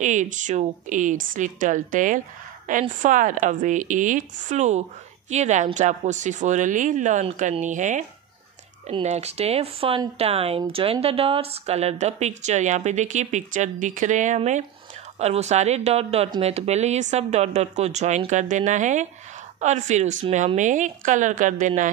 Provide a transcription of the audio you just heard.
It shook its little tail and far away it flew. ये rhymes आपको सिर्फ orally learn करनी है। नेक्स्ट है fun time. Join the dots, colour the picture. यहाँ पे देखिए पिक्चर दिख रहे हैं हमें और वो सारे डॉट डॉट में, तो पहले ये सब डॉट डॉट को ज्वाइन कर देना है और फिर उसमें हमें कलर कर देना है।